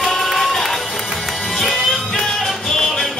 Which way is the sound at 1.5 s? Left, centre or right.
Centre.